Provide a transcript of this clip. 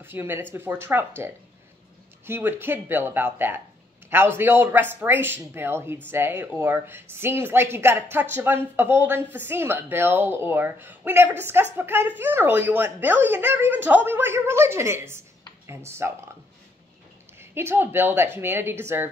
A few minutes before Trout did. He would kid Bill about that. "How's the old respiration, Bill?" he'd say, or "Seems like you've got a touch of old emphysema, Bill," or "We never discussed what kind of funeral you want, Bill. You never even told me what your religion is," and so on. He told Bill that humanity deserved